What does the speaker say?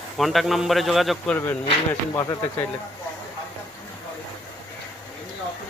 Contact নম্বরে যোগাযোগ করবেন মুড়ি মেশিন বসাতে চাইলে।